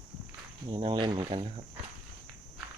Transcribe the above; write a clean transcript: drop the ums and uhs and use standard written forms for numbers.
นี่นั่งเล่นเหมือนกันนะครับ